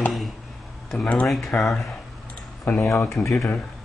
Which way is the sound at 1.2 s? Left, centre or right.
Centre.